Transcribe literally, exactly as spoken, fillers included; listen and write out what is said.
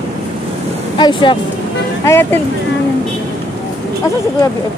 Ay, shucks. Ay, ate. Asa si Kuya?